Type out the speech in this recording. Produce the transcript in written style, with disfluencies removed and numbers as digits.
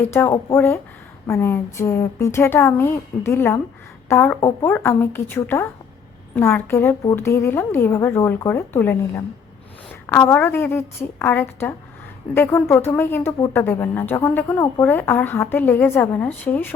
এটা ওপরে মানে যে পিঠেটা আমি দিলাম তার ওপর আমি কিছুটা নারকেলের পুর দিয়ে দিলাম, দিয়ে এভাবে রোল করে তুলে নিলাম। আবারও দিয়ে দিচ্ছি আরেকটা। দেখুন প্রথমেই কিন্তু পুরটা দেবেন না, যখন দেখুন ওপরে আর হাতে লেগে যাবে না সেই।